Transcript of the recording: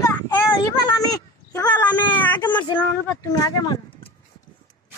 এবার আমি আগে মারছিলাম, এবার তুমি আগে মারো।